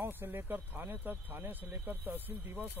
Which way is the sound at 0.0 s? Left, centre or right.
Right.